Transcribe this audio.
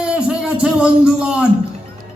এসে গেছে বন্ধুগণ।